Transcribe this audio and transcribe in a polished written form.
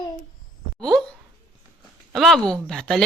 বাবু বাবু ব্যথা।